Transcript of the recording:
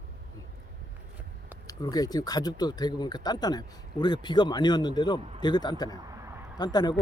이렇게 지금 가죽도 되게 보니까 단단해요. 우리가 비가 많이 왔는데도 되게 단단해요. 단단하고.